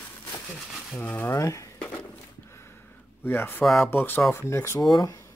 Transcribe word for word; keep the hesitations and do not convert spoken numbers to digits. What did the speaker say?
All right. We got five bucks off the next order.